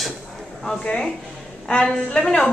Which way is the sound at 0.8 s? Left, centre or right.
Centre.